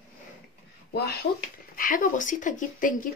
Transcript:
وهحط حاجة بسيطة جدا جدا.